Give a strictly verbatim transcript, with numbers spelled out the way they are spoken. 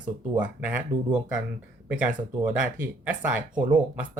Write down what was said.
ส่วนตัวนะฮะดูดวงกันเป็นการส่วนตัวได้ที่ แอท ไซน์ Polo Master.